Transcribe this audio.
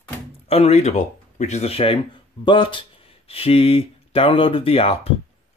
Unreadable, which is a shame, but she downloaded the app.